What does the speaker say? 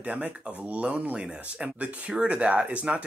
Epidemic of loneliness. And the cure to that is not to